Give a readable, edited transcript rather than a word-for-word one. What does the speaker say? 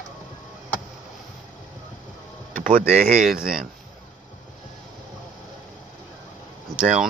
To put their heads in. They don't.